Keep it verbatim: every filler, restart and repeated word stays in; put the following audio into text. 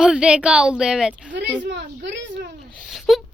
A F K oldu, evet. Griezmann, Griezmann. Hop.